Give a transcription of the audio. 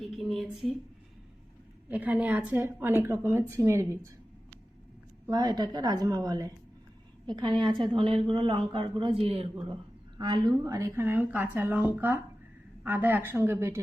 কী কী নিয়েছি? এখানে আছে অনেক রকমের ছিমের বীজ, বা এটাকে রাজমা বলে। এখানে আছে ধনের গুঁড়ো, লঙ্কার গুঁড়ো, জিরের গুঁড়ো, আলু, আর এখানে আমি কাঁচা লঙ্কা, আদা একসঙ্গে বেটে।